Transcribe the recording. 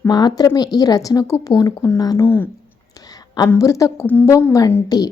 మాత్రమే ఈ రచనకు పూనుకున్నాను. అమృత కుంభం వంటి.